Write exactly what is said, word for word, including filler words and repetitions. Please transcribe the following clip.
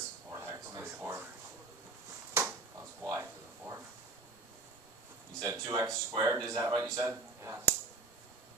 Or x to the fourth plus y to the fourth. You said two x squared, is that what you said? Yes.